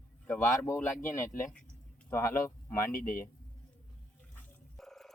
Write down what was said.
કે વાર બહુ લાગીએ ને એટલે. તો હાલો માંડી દઈએ.